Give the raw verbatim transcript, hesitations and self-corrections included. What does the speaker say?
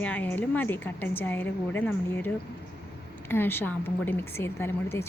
ആയാലും മതി. കട്ടൻ ചായയുടെ കൂടെ നമ്മൾ ഈ ഒരു ഷാമ്പും കൂടി മിക്സ് ചെയ്ത് തലമുടി തേച്ച്.